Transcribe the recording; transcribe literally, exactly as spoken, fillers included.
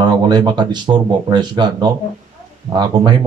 Walay makadisturbo, praise God, no? Uh, kung mahimo.